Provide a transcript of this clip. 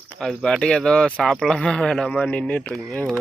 அது பாட்டுக்கு ஏதோ சாப்பிடலாமா வேணாமா நின்றுட்டு இருக்குங்க.